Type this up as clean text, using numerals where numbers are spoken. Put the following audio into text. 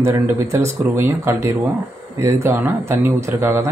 இந்த ரெண்டு பித்தளை ஸ்க்ரூவையும் கழட்டிடுவோம். இது எதுக்காகனா தண்ணி ஊற்றுறதுக்காக தான்.